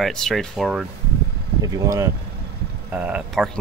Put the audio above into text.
All right, straightforward. If you want a parking